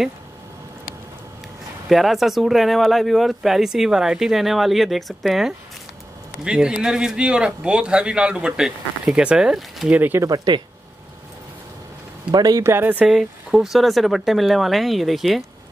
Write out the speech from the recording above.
प्यारा सा सूट रहने वाला है व्यूअर्स, प्यारी सी वैरायटी रहने वाली है, देख सकते हैं। विद इनर वीर जी और बहुत हैवी नाल दुपट्टे। ठीक है सर, ये देखिए दुपट्टे बड़े ही प्यारे से खूबसूरत से दुपट्टे मिलने वाले हैं। ये देखिए।